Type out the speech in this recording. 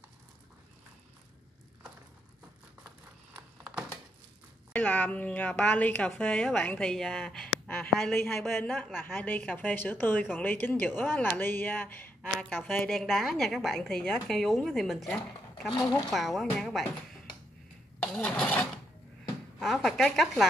Đây là 3 ly cà phê các bạn, thì 2 ly hai bên đó là 2 ly cà phê sữa tươi, còn ly chính giữa là ly cà phê đen đá nha các bạn. Thì khi uống thì mình sẽ cắm ống hút vào đó nha các bạn. Đó, và cái cách làm.